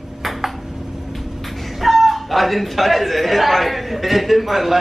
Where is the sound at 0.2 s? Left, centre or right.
Centre.